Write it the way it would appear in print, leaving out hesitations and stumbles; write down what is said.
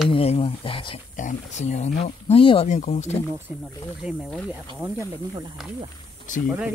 Señora, no lleva bien con usted. No, si no le digo, si me voy, ¿a dónde han venido las olivas? Sí.